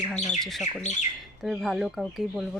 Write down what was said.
ভালো আছে সকলে। তবে ভালো কাউকেই বলবো।